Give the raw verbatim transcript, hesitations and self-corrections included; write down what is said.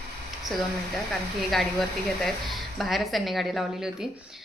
So दोन मिनटं, कारण की हे गाडीवरती घेत आहेत, बाहेरच त्यांनी गाडी लावलेली होती.